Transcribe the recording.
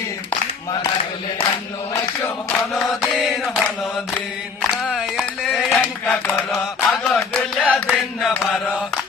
Mana goille ar no aiccúm honodin, honodin. Aile enka goró, agor dóilla zai no faro.